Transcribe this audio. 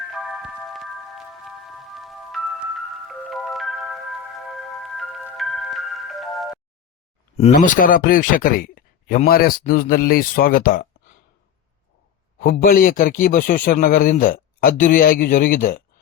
ನಮಸ್ಕಾರ ಪ್ರೇಕ್ಷಕರೇ, MRS ನ್ಯೂಸ್ನಲ್ಲಿ ಸ್ವಾಗತ. ಹುಬ್ಬಳ್ಳಿಯ ಕರ್ಕಿ ಬಸವೇಶ್ವರ ನಗರದಿಂದ ಅದ್ದೂರಿಯಾಗಿ ಜರುಗಿದ.